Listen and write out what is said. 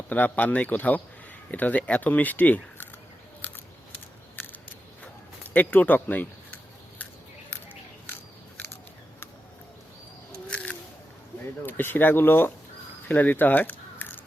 আপনারা পান নাই কোথাও। এটা যে এত মিষ্টি, একটুও টক নেই। এই শিরাগুলো ফেলে দিতে হয়।